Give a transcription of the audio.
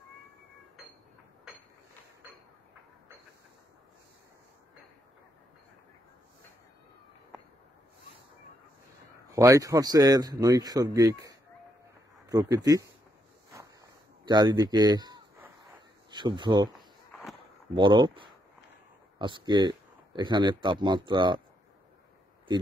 White হর্সের নৈসর্গিক প্রকৃতি, চারিদিকে শুভ্র বরফ। আজকে এখানে তাপমাত্রা।